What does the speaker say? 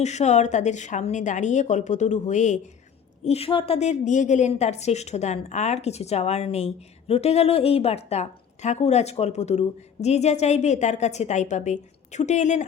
ঈশ্বর তাদের সামনে দাঁড়িয়ে কল্পতরু হয়ে ঈশ্বর তাদের দিয়ে গেলেন তার শ্রেষ্ঠ দান, আর কিছু চাওয়ার নেই। রটে গেল এই বার্তা, ঠাকুর আজ কল্পতরু, যে যা চাইবে তার কাছে তাই পাবে। ছুটে এলেন।